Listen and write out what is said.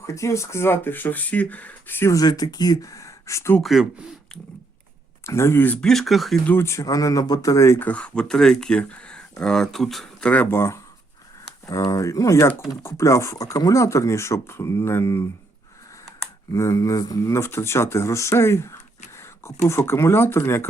Хотів сказати, що всі вже такі штуки на USB-шках йдуть, а не на батарейках. Батарейки тут треба. Ну, я купляв акумуляторні, щоб не втрачати грошей. Купив акумуляторні.